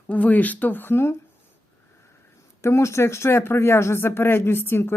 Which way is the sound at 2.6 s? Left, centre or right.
Left.